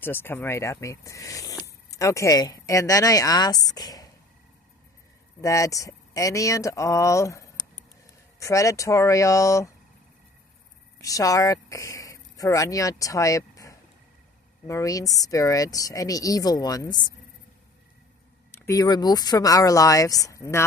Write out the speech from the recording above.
Just come right at me. Okay, and then I ask that any and all predatorial shark, piranha type marine spirit, any evil ones, be removed from our lives now.